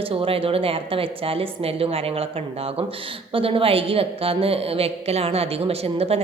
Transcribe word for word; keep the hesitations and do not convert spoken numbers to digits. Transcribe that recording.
ചോറായതുകൊണ്ട് നേരത്തെ വെച്ചാൽ സ്മെല്ലും കാര്യങ്ങളൊക്കെ ഉണ്ടാകും. അപ്പോൾ അതുകൊണ്ട് വൈകി വെക്കാമെന്ന് വെക്കലാണ് അധികം. പക്ഷെ ഇന്നിപ്പോൾ.